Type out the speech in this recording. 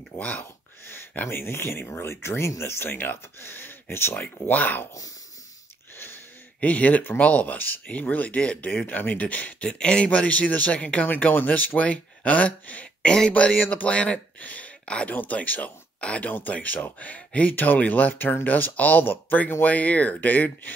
Wow. I mean, you can't even really dream this thing up. It's like, wow. He hid it from all of us. He really did, dude. I mean, did anybody see the second coming going this way? Huh? Anybody in the planet? I don't think so. I don't think so. He totally left turned us all the friggin' way here, dude.